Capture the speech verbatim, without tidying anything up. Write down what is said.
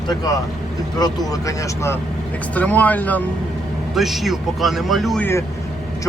Така температура, звісно, екстремальна. Дощів поки не малює.